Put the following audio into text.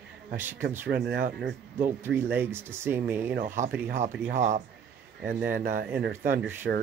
She comes running out in her little three legs to see me, you know, hoppity hoppity hop. And then in her thunder shirt.